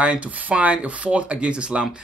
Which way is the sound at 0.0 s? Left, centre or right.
Right.